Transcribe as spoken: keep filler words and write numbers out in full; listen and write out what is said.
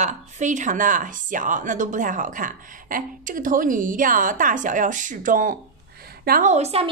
非常的小，那都不太好看。哎，这个头你一定要大小要适中。然后下面。